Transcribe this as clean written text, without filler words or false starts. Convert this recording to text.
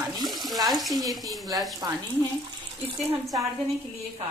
पानी ग्लास से ये 3 ग्लास पानी है। इससे हम 4 जने के लिए।